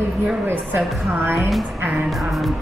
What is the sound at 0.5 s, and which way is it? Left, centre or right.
A woman's voice, right.